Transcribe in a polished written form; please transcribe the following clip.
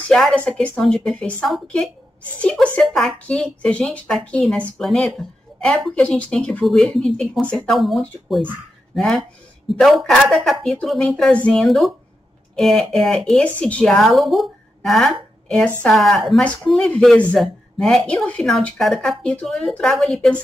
Essa questão de perfeição, porque se você está aqui, se a gente está aqui nesse planeta, é porque a gente tem que evoluir, a gente tem que consertar um monte de coisa, né? Então, cada capítulo vem trazendo esse diálogo, tá? Mas com leveza, né? E no final de cada capítulo eu trago ali